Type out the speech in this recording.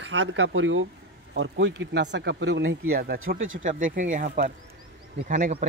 खाद का प्रयोग और कोई कीटनाशक का प्रयोग नहीं किया जाता। छोटे छोटे आप देखेंगे यहाँ पर दिखाने का।